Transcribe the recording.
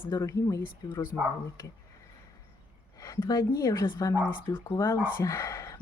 Дорогі мої співрозмовники. 2 дні я вже з вами не спілкувалася.